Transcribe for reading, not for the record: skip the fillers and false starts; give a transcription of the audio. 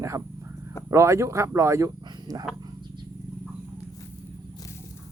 นะครับ รออายุครับรออายุนะครับ